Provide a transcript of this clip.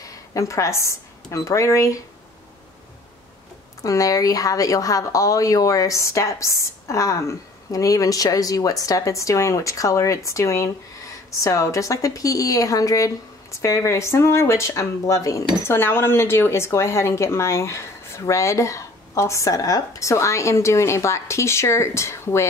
And press embroidery. And there you have it. You'll have all your steps. And it even shows you what step it's doing, which color it's doing. So just like the PE800, it's very, very similar, which I'm loving. So now what I'm gonna do is go ahead and get my thread all set up. So I am doing a black t-shirt with